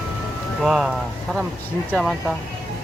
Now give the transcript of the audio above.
와, 사람 진짜 많다.